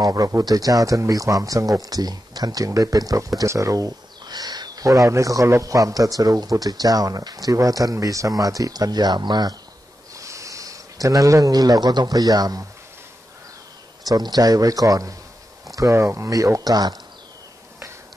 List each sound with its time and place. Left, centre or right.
0.0 s speech: right
4.8 s speech: right
10.1 s speech: right
14.0 s speech: right
15.9 s speech: right
16.3 s speech: right